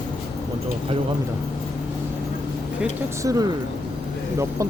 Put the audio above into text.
먼저 가려고 합니다. KTX를 몇 번